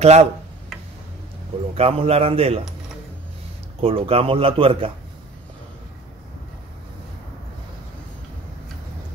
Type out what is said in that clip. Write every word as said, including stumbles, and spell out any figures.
Claro, colocamos la arandela, colocamos la tuerca.